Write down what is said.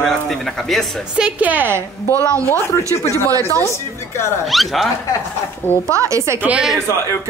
Ela teve na cabeça? Você quer bolar um outro tipo de moletom? Chifre, caralho. Já? Opa, esse aqui é... Então, beleza, ó, eu